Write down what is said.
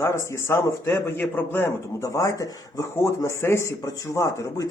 Зараз є саме в тебе є проблеми. Тому давайте виходити на сесії, працювати, робити.